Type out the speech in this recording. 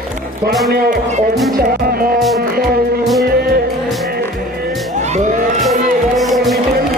মাননীয় অজিত সাহা। বরণ করে নিচ্ছেন।